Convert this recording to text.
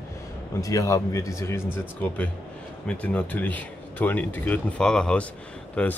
Und hier haben wir diese Riesensitzgruppe mit dem natürlich tollen integrierten Fahrerhaus. Da ist